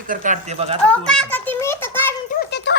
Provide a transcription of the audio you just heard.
Sticker काढते बघा आता. ओ काका, ती मी इथं काढून ठेवते.